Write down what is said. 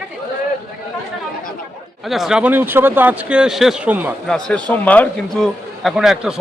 আচ্ছা, শ্রাবণী উৎসবে তো আজকে শেষ সোমবার। না, শেষ সোমবার, কিন্তু এখন একটা।